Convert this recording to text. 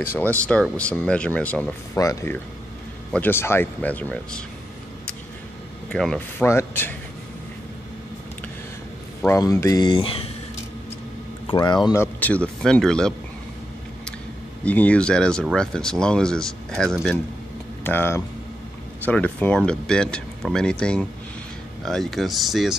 So let's start with some measurements on the front here. Well, just height measurements. Okay, on the front, from the ground up to the fender lip, you can use that as a reference as long as it hasn't been sort of deformed or bent from anything. You can see it's